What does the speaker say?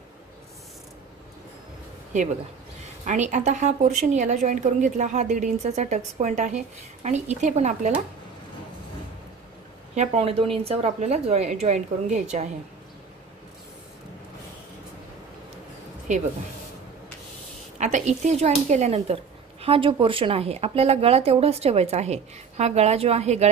हे बघा, आणि आता हा पोर्शन याला जॉईंट करून घेतला. हा 1.5 इंचाचा टक्स पॉईंट आहे आणि इथे पण आपल्याला ह्या 1.75 इंचावर आपल्याला जॉईंट करून घ्यायचे आहे. हे बघा, आता इथे जॉईंट केल्यानंतर हा जो पोर्शन आहे आपल्याला गळा तेवढाच ठेवायचा आहे. हा गळा जो आहे गळ्या